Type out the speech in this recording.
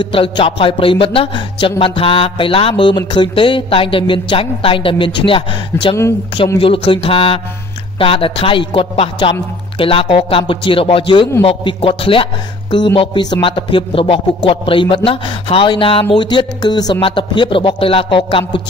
ត្រូវចប់ហើយប្រិមិត្តណា។ ចឹងបានថាកីឡាមើលមិនឃើញទេ តែងតែមានចាញ់ តែងតែមានឈ្នះ។ អញ្ចឹងខ្ញុំយល់ឃើញថា ការដែលថៃគាត់ប៉ះចំកីឡាករកម្ពុជារបស់យើង មកពីគាត់ធ្លាក់ គឺមកពីសមត្ថភាពរបស់ពួកគាត់ប្រិមិត្តណា។ ហើយណាមួយទៀត គឺសមត្ថភាពរបស់កីឡាករកម្ពុជា។